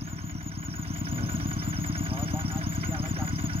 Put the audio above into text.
បើបងអាចផ្ទះឡើយចាំ។